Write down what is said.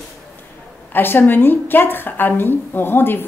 À Chamonix, quatre amis ont rendez-vous.